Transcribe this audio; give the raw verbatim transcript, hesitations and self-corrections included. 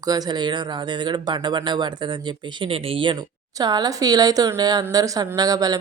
అసలు వేయడం రాదు, ఎందుకంటే బండ బండగా పడుతుంది అని చెప్పేసి నేను వెయ్యను. చాలా ఫీల్ అవుతుండే అందరూ సన్నగా భలే.